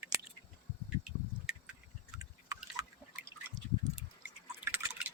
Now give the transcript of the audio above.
(no speech)